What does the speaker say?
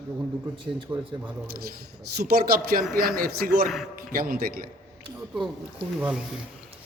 যখন দুটো চেঞ্জ করেছে, ভালো হয়ে গেছে। Super cup champion FC গোয়ার কেমন দেখলেন? ও তো খুবই ভালো টিম।